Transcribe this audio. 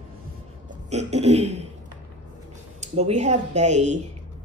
But we have Bay.